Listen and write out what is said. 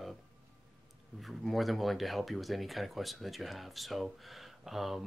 more than willing to help you with any kind of question that you have. So.